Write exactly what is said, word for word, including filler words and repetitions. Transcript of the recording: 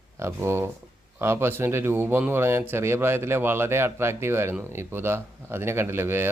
അപ്പോൾ ആ പശുവിന്റെ രൂപം എന്ന് പറഞ്ഞാൽ ചെറിയ പ്രായത്തിലെ വളരെ അട്രാക്റ്റീവ് ആയിരുന്നു. ഇപ്പോൾ ഇതാ അതിനെ കണ്ടില്ലേ, വേറെ.